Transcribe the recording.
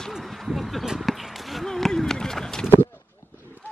There's no way you even get that.